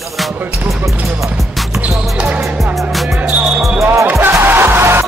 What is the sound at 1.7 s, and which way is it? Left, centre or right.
Basketball bounce, right.